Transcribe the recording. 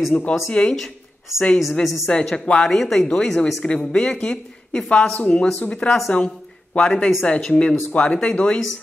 No quociente, 6 vezes 7 é 42, eu escrevo bem aqui e faço uma subtração. 47 menos 42,